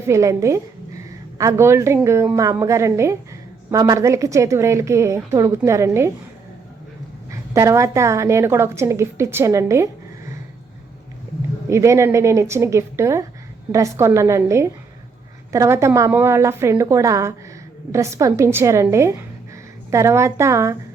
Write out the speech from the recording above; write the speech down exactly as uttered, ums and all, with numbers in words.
Feel అయింది. ఆ gold ring మా అమ్మగారండి మా మరదలకి చేతి వ్రేలికి తొడుగుతున్నారండి. తర్వాత నేను కూడా ఒక చిన్న గిఫ్ట్ ఇచ్చానండి. ఇదేనండి నేను ఇచ్చిన గిఫ్ట్, డ్రెస్ కొన్నానండి. తర్వాత మా అమ్మ వాళ్ళ ఫ్రెండ్ కూడా డ్రెస్ పంపించారండి. తర్వాత.